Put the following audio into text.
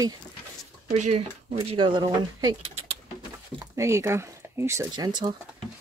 Where'd you go, little one? Hey, there you go. You're so gentle.